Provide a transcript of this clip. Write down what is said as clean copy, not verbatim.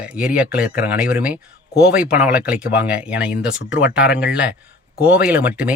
ஏரியாக்கள் இருக்கிற அனைவருமே கோவை பனவளக்கலைக்கு வாங்க. ஏன்னா இந்த சுற்று வட்டாரங்களில் கோவையில் மட்டுமே